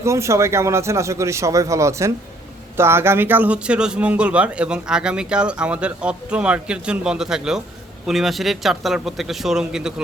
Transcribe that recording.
সবাই কেমন আছেন? আশা করি সবাই ভালো আছেন। তো আগামীকাল হচ্ছে রোজ মঙ্গলবার এবং আগামীকাল আমাদের অত্র মার্কেট জোন বন্ধ থাকলেও পূর্ণিমাসের চারতলার প্রত্যেকটা শোরুম কিন্তু খোলা।